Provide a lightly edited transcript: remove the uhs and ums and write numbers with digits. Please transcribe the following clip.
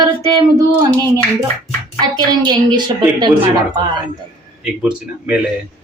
ಬರುತ್ತೆ ಮುದು, ಹಂಗೆ ಹಿಂಗೆ ಅಂದ್ರು. ಅದಕ್ಕೆ ನಂಗೆ ಹೆಂಗೆ ಇಷ್ಟ ಬರುತ್ತೆ ಬುರ್ಜಿ ಮಾಡ್ಕೊಳ್ತಾ ಮಾಡಪ್ಪ ಅಂತ. ಎಗ್ ಬುರ್ಜಿನ ಮೇಲೆ.